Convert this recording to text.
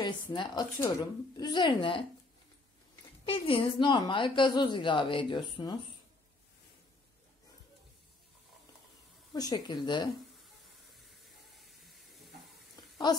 İçerisine atıyorum. Üzerine bildiğiniz normal gazoz ilave ediyorsunuz. Bu şekilde.